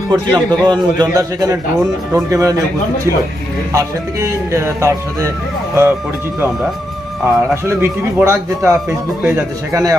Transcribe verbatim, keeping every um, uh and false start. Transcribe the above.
করছিলাম তখন জনদা সেখানে drone drone camera নিয়ে উপস্থিত ছিল, আর সে থেকেই তার সাথে পরিচিত আমরা। আর আসলে বিটিভি বরাক যেটা ফেসবুক পেজ আছে সেখানে।